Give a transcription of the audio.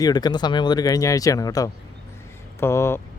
എടുക്കുന്ന സമയം മുതൽ കഴിഞ്ഞ ആഴ്ചയാണ് കേട്ടോ. അപ്പോൾ.